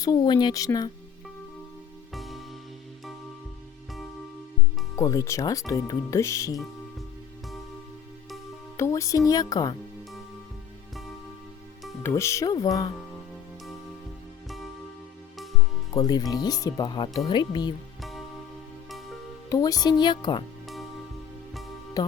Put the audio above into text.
Сонячна. Коли часто йдуть дощі. То осінь яка? Дощова. Коли в лісі багато грибів. То осінь яка?